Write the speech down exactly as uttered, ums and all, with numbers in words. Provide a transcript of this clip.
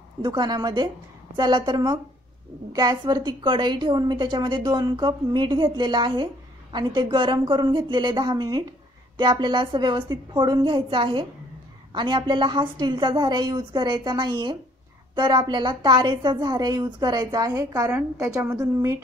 दुकानामध्ये. चला तर मग गॅसवरती कढई ठेवून मी त्याच्यामध्ये दोन कप मीठ घेतलेलं आहे आणि ते गरम करून घेतलेले दहा मिनिट. ते आपल्याला असं व्यवस्थित फोडून घ्यायचं आहे. आणि आपल्याला हा स्टीलचा झाऱ्या यूज करायचा नाहीये, तर आपल्याला तारेचा झाऱ्या यूज करायचा आहे, कारण त्याच्यामधून मीठ.